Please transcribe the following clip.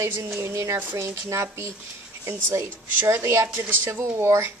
Slaves in the Union are free and cannot be enslaved. Shortly after the Civil War,